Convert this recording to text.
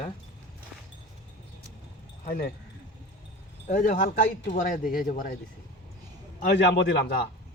High নে। এই যে হালকা একটু বাড়াই দিই, এই যে বাড়াই দিছি। ওই যে আম্ব দিলাম, যা।